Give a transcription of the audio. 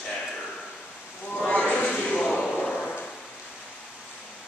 Chapter. Glory to you, O Lord.